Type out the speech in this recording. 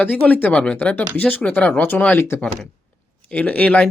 দিকেও লিখতে পারবেন, তারা একটা বিশেষ করে তারা রচনায় লিখতে পারবেন। এই লাইন।